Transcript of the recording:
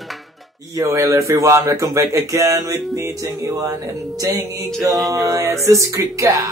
Yo, hello everyone, welcome back again with me, Ceng Iwan and Ceng Igoy. Subscribe.